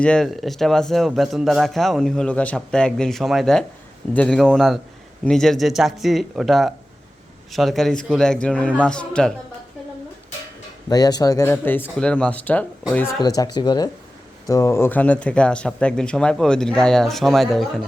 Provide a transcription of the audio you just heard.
নিজের স্টাফ আছে, ও বেতনটা রাখা, উনি হলো গা সপ্তাহে একদিন সময় দেয়, যেদিনকে ওনার নিজের যে চাকরি ওটা সরকারি স্কুলে একজন উনি মাস্টার, ভাইয়া সরকারি একটা স্কুলের মাস্টার, ওই স্কুলে চাকরি করে। তো ওখানে থেকে সপ্তাহে একদিন সময় পায়, ওই দিন গায়া সময় দেয় ওইখানে।